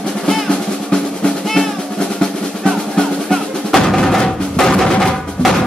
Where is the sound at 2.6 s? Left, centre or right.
Centre.